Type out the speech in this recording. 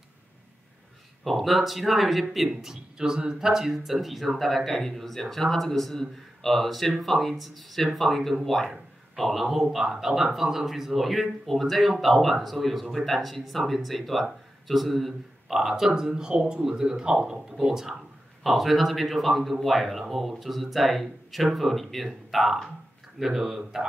哦，那其他还有一些变体，就是它其实整体上大概概念就是这样。像它这个是先放一根 wire，哦，然后把导板放上去之后，因为我们在用导板的时候，有时候会担心上面这一段就是把钻针 hold 住的这个套筒不够长，好，所以它这边就放一根 wire，然后就是在 chamfer 里面打。